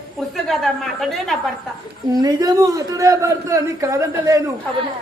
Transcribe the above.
ఉరుసు కదమ్మా, అతడే నా భర్త. నిజము, అతడే భర్త అని కాదంటలేను. అవును.